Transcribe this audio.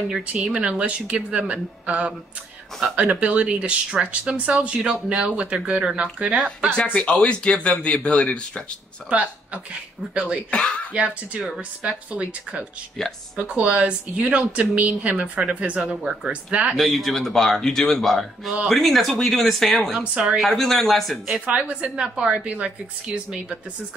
Your team, and unless you give them an ability to stretch themselves, you don't know what they're good or not good at. But, exactly. Always give them the ability to stretch themselves. But, okay, really, you have to do it respectfully to coach. Yes. Because you don't demean him in front of his other workers. That No, you do in the bar. You do in the bar. Well, what do you mean? That's what we do in this family. I'm sorry. How do we learn lessons? If I was in that bar, I'd be like, excuse me, but this is